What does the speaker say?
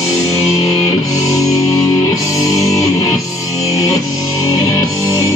(no speech)